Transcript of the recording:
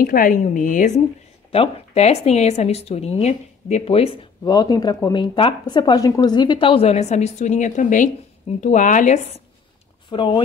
Clarinho mesmo. Então, testem aí essa misturinha, depois voltem para comentar. Você pode, inclusive, estar usando essa misturinha também em toalhas, fronhas.